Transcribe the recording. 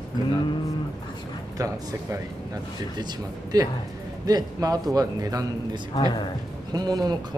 くなった世界になっててしまって、で、まあ、あとは値段ですよね。本物の